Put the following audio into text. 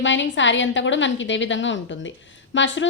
Remaining sari అంతా కూడా మనకి ఇదే విధంగా ఉంటుంది. మష్రూ.